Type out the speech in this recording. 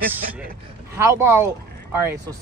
Shit. How about, all right, so.